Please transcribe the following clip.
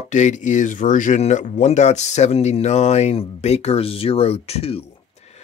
Update is version 1.79 Baker 02.